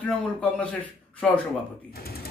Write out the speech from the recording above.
তৃণমূল কংগ্রেসের সহসভাপতি।